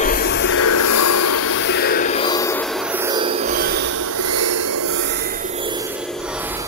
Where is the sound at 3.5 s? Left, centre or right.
Right.